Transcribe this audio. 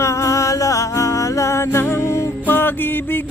Alaala ng pag-ibig.